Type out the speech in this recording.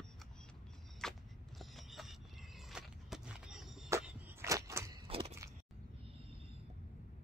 (no speech)